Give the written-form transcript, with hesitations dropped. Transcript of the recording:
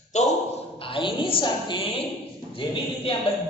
તો આઈની સાથે જેવી રીતે આ.